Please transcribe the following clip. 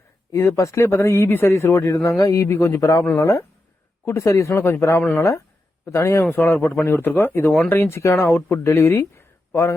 இது ஃபர்ஸ்ட்லேயே பார்த்தீங்கன்னா EB service ஓட்டிட்டு இருந்தாங்க. இபி கொஞ்சம் ப்ராப்ளம்னால, கூட்டு சர்வீஸ்னால கொஞ்சம் ப்ராப்ளம்னால இப்போ தனியாக சோலார் போட்டு பண்ணி கொடுத்துருக்கோம். இது 1.5 இன்ச்சுக்கான அவுட்புட் டெலிவரி பாருங்க.